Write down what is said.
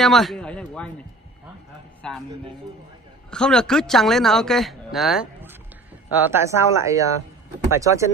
Em ơi. Cái ấy này của anh này. Sàn này. Không được, cứ chẳng lên là ok. Đấy. Tại sao lại phải cho trên?